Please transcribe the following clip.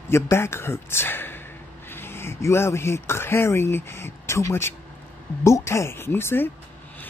Your back hurts. You out here carrying too much booty. You see?